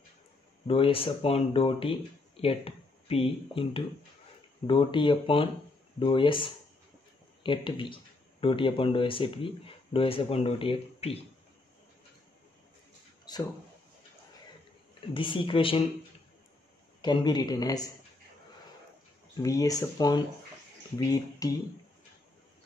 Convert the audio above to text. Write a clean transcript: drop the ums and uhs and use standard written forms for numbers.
Dou S upon dou T at P into dou T upon dou S at V, dou T upon dou S at V, dou S upon dou T at P. So this equation can be written as Vs upon Vt.